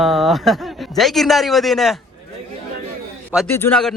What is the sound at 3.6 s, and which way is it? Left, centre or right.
Speech, centre.